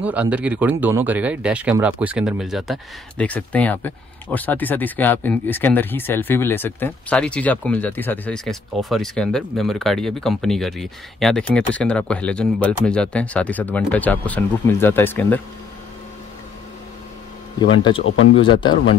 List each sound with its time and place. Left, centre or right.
0.0 s speech: centre
17.6 s speech: centre